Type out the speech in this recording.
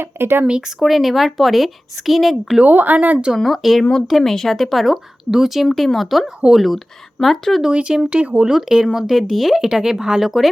এটা মিক্স করে নেওয়ার পরে স্কিনে গ্লো আনার জন্য এর মধ্যে মেশাতে পারো 2 চিমটি মতন হলুদ। মাত্র 2 চিমটি হলুদ এর মধ্যে দিয়ে এটাকে ভালো করে।